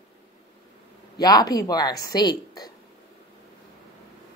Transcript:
Y'all people are sick.